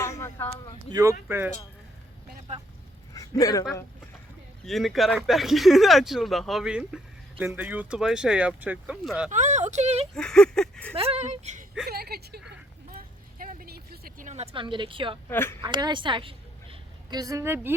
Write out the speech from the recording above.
Kalma kalma. Yok be. Merhaba. Merhaba. Yeni karakter gibi açıldı. Havin. Elinde YouTube'a şey yapacaktım da. Aa, okey. Bye bye. Ben kaçıyorum. Hemen beni influence ettiğini anlatmam gerekiyor. Arkadaşlar, gözünde bir